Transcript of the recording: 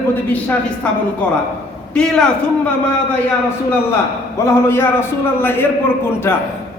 প্রতি বিশ্বাস স্থাপন করা। কিলা সুম্মা মাযা ইয়া রাসূলুল্লাহ, বলা হলো ইয়া রাসূলুল্লাহ এরপর কোনটা?